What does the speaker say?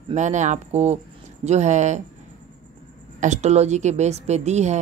मैंने आपको जो है एस्ट्रोलॉजी के बेस पे दी है।